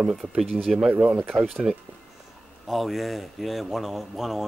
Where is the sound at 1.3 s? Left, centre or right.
Centre.